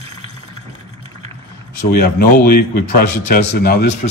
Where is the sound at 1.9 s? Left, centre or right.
Left.